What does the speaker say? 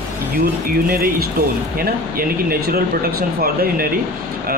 Urinary stone, है ना, यानी कि natural protection for the urinary।